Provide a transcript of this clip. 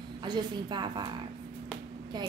I just seen 5 5. Okay.